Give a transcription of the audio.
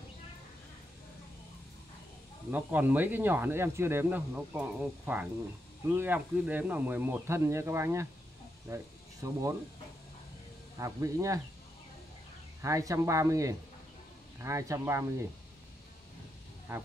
Nó còn mấy cái nhỏ nữa em chưa đếm đâu, nó còn khoảng, em cứ đếm là 11 thân nhé các bác nhé. Đấy, số 4 hạc vĩ nhá, 230.000, 230.000. Hạc.